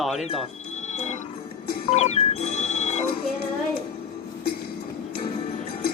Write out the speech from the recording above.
ต่อเล่นต่อ โอเคเลย